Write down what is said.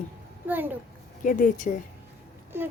বন্দুক। কে দিয়েছে?